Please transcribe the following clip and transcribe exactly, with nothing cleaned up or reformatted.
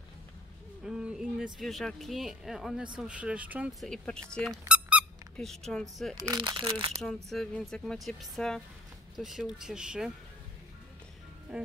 Inne zwierzaki, one są szeleszczące i patrzcie, piszczące i szeleszczące, więc jak macie psa, to się ucieszy.